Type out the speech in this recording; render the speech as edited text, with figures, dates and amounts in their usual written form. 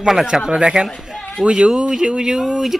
বানাচ্ছে, আপনারা দেখেন, ওই যে ওই যে ওই যে ওই যে।